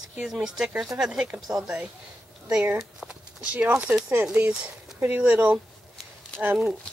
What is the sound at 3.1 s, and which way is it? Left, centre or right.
Speech, centre.